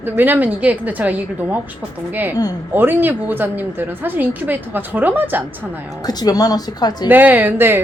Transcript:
왜냐면 이게 근데 제가 이 얘기를 너무 하고 싶었던 게 어린이 보호자님들은 사실 인큐베이터가 저렴하지 않잖아요. 그치, 몇만 원씩 하지. 네, 근데.